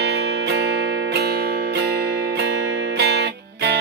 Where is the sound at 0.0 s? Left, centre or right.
Right.